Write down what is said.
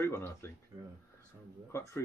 One, I think. Yeah, sounds it. Quite fruity.